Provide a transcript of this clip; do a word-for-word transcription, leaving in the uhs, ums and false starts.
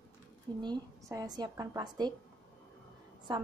Ini saya siapkan plastik.